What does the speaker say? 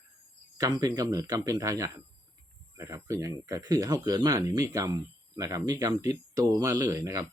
กรรมเป็นกำเนิดกรรมเป็นทายาท นะครับ คือหยังก็คือเฮาเกิดมานี่มีกรรมนะครับ มีกรรมติดโตมาเลยนะครับ